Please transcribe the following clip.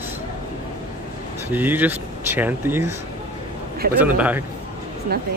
Did you just chant these? What's on the back? It's nothing.